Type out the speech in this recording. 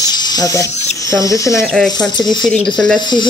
Okay, so I'm just gonna continue feeding this. So let's see.